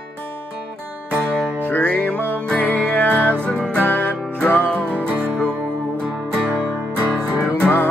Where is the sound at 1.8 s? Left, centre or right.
Left.